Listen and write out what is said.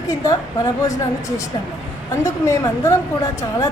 కింద వనభోజనాలు చేసినాము. అందుకు మేమందరం కూడా చాలా.